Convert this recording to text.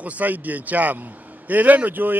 Ku side enkyamu era eno.